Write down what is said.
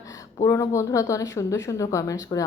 পুরনো বন্ধুরা তো অনেক সুন্দর সুন্দর কমেন্টস করে।